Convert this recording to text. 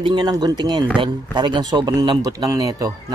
Pwede nyo nang guntingin dahil talagang sobrang lambot lang nito.